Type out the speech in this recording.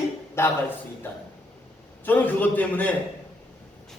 나갈 수 있다는. 저는 그것 때문에.